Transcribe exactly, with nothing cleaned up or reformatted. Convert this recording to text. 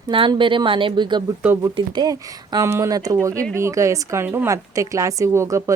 ನಾನು ಬೇರೆ ಮನೆ ಬೀಗ ಬಿಟ್ಟೋಗ್ಬಿಟ್ಟಿದ್ದೆ. ಅಮ್ಮನ ಹತ್ರ ಹೋಗಿ ಬೀಗ ಎಸ್ಕೊಂಡು ಮತ್ತೆ ಕ್ಲಾಸಿಗೆ ಹೋಗೋ.